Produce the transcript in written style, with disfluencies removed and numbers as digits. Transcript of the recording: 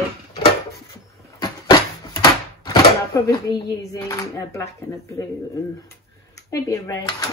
And I'll probably be using a black and a blue and maybe a red.